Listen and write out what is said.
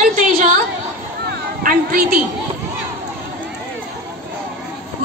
Teja and Preeti.